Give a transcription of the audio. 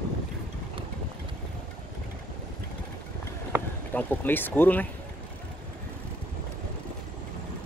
Tá um pouco meio escuro, né?